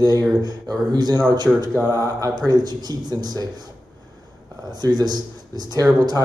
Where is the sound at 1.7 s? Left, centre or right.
Right.